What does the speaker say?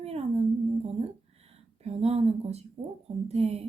삶이라는 거는 변화하는 것이고 권태.